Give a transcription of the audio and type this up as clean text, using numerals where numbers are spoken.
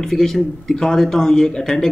Notification दिखा देता हूँ। ये एक अथेंटिक।